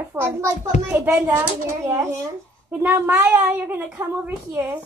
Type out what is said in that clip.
And like put my Okay, bend down. Here, Yes. But now, Maya, you're gonna come over here.